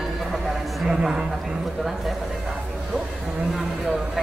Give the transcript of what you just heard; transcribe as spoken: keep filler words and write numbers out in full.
Perhotelan juga, Pak. Tapi kebetulan saya pada saat itu mengambil.